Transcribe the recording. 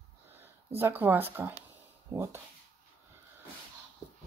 Закваска. Вот.